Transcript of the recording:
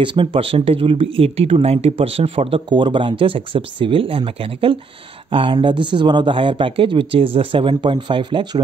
Placement percentage will be 80 to 90% for the core branches except civil and mechanical. And this is one of the higher package, which is 7.5 lakhs.